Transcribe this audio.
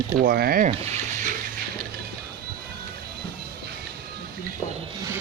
กลัวไง